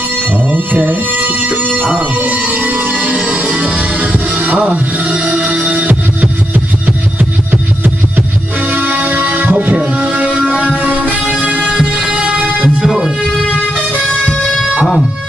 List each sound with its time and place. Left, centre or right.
0.5 s speech: right
1.6 s music: right
7.2 s music: right
9.9 s music: right
11.8 s music: right
12.6 s music: centre
13.2 s vehicle: centre